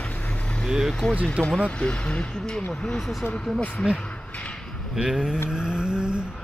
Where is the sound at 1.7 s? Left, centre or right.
Left.